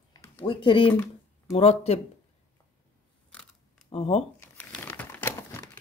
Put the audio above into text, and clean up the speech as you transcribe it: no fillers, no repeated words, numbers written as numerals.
وكريم مرطب اهو.